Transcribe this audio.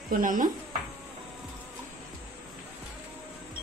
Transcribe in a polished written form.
இப்போ நம்ம